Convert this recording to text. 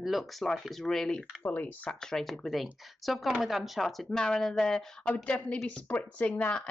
Looks like it's really fully saturated with ink. So I've gone with Uncharted Mariner there. I would definitely be spritzing that.